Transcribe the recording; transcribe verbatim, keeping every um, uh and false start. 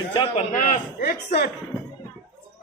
पन्नास. एकसष्ट.